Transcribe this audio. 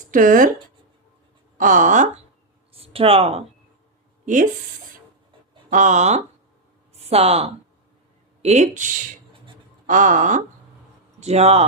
Stir, ah, straw. Is, ah, saw. H, ah, jaw.